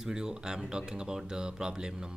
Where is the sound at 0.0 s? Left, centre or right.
Centre.